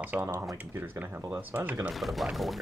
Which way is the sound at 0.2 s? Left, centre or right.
Right.